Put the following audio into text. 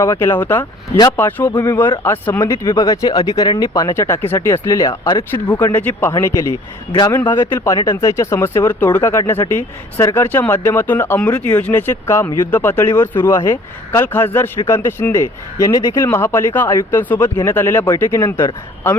केला होता. या पार्श्वभूमीवर आज संबंधित विभागाचे अधिकाऱ्यांनी पाण्याच्या टाकीसाठी असलेल्या आरक्षित भूखंडाची पाहणी केली. ग्रामीण भागातील पाणी टंचाईच्या समस्येवर तोडगा काढण्यासाठी सरकारच्या माध्यमातून अमृत योजनेचे काम युद्धपातळीवर सुरू आहे. काल खासदार श्रीकांत शिंदे यांनी देखील महापालिका आयुक्तांसोबत घेण्यात आलेल्या बैठकीनंतर.